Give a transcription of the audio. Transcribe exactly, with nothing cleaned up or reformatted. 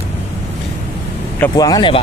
Udah buangan ya, Pak?